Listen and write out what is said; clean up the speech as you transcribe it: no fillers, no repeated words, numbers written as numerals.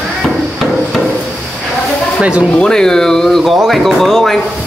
Này dùng búa này gõ gạch có vỡ không anh?